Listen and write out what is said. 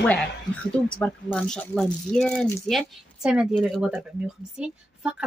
واعر مخدوم تبارك الله ما شاء الله، مزيان مزيان. الثمن ديالو عوض 450 فقط.